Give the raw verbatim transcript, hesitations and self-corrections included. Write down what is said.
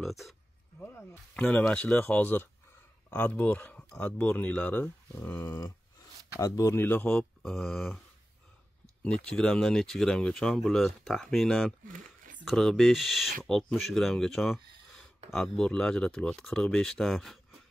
Mana mana shular hozir отбор, отборный lari. Отборный lar hop, necha grammdan necha grammgacha? Bular taxminan qirq besh oltmish grammgacha отбор lar ajratilyapti. Qirq beshdan.